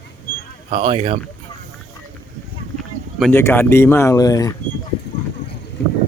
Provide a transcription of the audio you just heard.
ผาอ้อยครับ บรรยากาศดีมากเลย